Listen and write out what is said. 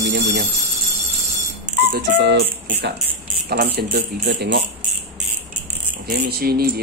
Aluminium punya. Kita cuba buka dalam center figure tengok. Okey, mesti ini dia.